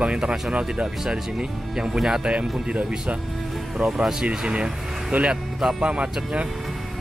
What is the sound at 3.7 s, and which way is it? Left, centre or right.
Speech, right.